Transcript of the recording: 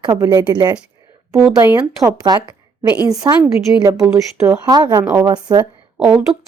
Kabul edilir. Buğdayın toprak ve insan gücüyle buluştuğu Harran Ovası oldukça